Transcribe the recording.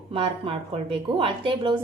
Mark ಮಾಡ್ಕೊಳ್ಬೇಕು. ಅಳತೆ blouse.